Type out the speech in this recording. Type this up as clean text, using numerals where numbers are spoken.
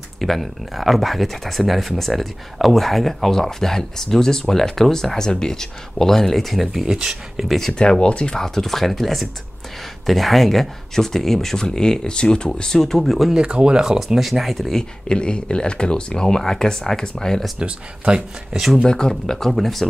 يبقى أربع حاجات هتحسبني عليها في المسألة دي. أول حاجة عاوز اعرف ده هل acidosis ولا alkalosis على حسب البي اتش. والله أنا لقيت هنا ال pH بتاعي واطي فحطيته في خانه ال acid. تاني حاجة شفت الايه، بشوف الايه ال CO2. ال CO2 بيقول لك هو لا خلاص ماشي ناحية الايه ال alkalosis، يبقى هو عكس معايا ال acidosis. طيب شوف ال bicarb، ال bicarb نفس.